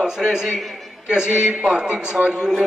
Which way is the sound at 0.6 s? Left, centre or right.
Centre.